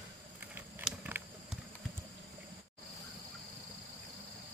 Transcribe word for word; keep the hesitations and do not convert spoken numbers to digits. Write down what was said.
(no speech)